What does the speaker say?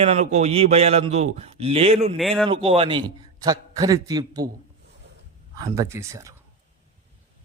నేననుకో, ఈ బయలందు లేను నేననుకో అని చక్కని తీర్పు అందజేశారు.